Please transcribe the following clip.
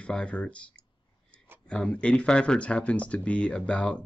Hertz. 85 hertz happens to be about